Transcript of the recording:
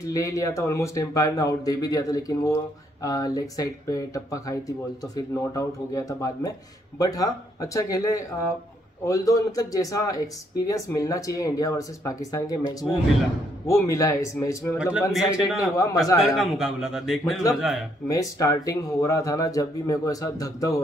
ले लिया था, ऑलमोस्ट एम्पायर ने आउट दे भी दिया था, लेकिन वो लेग साइड पे टप्पा खाई थी बॉल, तो फिर not out हो गया था बाद में। बट हाँ, अच्छा खेले। ऑल्दो मतलब जैसा एक्सपीरियंस मिलना चाहिए इंडिया वर्सेस पाकिस्तान के मैच में, वो मिला है इस मैच में। मतलब वन साइडेड नहीं हुआ, मजा आया। का मुकाबला था, देखने में मजा आया। मैच स्टार्टिंग हो रहा था ना, जब भी मेरे को ऐसा धक धक हो।